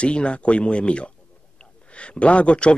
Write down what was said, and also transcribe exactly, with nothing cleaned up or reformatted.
Sina koji mu je mio. Blago čovjek.